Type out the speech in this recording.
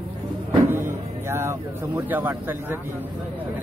आणि या समोरच्या वाटचालीसाठी.